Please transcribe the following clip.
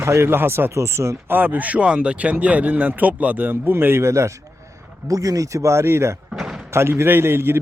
Hayırlı hasat olsun. Abi şu anda kendi elinden topladığım bu meyveler bugün itibariyle kalibre ile ilgili.